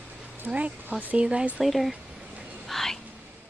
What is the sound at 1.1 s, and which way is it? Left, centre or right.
Speech, right.